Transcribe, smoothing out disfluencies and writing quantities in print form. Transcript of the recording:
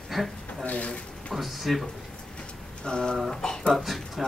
Conceivable. But